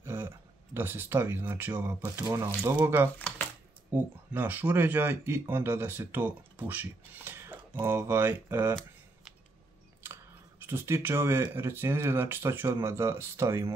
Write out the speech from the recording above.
Da se stavi, znači, ova patrona od ovoga u naš uređaj i onda da se to puši. Što se tiče ove recenzije, znači sad ću odmah da stavim.